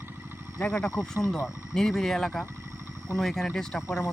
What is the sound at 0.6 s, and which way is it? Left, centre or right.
Speech, centre.